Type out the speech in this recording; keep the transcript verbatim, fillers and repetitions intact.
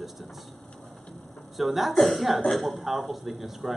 Resistance. So in that sense, yeah, they're more powerful, so they can ascribe.